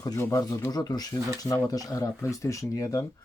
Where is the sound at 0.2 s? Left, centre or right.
Left.